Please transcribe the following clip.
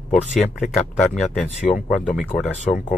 Por siempre captar mi atención cuando mi corazón